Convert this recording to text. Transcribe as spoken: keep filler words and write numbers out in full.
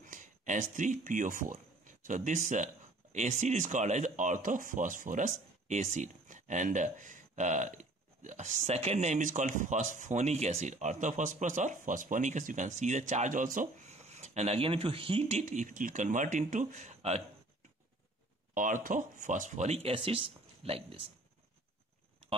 H three P O four. So this uh, acid is called as orthophosphorus acid, and uh, uh, second name is called phosphonic acid, orthophosphorus or phosphonic acid. You can see the charge also. And again, if you heat it, it will convert into uh, orthophosphoric acids like this.